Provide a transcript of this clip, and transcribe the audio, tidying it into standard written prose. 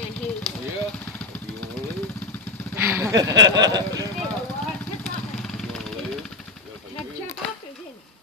Yeah, if you want to live. You want to live? Yes, I will. Jump off it, didn't.